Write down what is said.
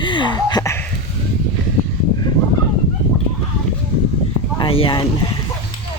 Ayan.